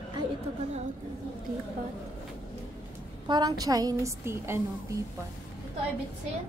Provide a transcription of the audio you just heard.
Ay, ito pala, oh, teapot. Parang Chinese tea, ano, teapot. Ito ay bitsin.